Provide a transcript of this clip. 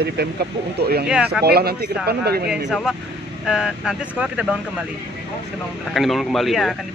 Dari Pemkab Bu untuk yang Ya, sekolah nanti ke depan bagaimana? Ya, insya Allah nanti sekolah kita bangun kembali. Akan dibangun kembali, Bu, ya? Akan.